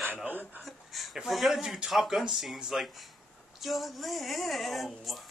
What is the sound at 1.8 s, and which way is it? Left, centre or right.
Speech, right.